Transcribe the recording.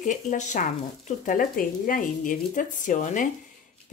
Che lasciamo tutta la teglia in lievitazione.